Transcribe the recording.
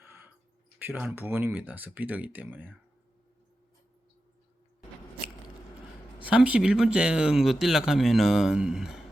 필요한 부분입니다. 스피드이기 때문에. 31분 정도 뛰려고 하면은.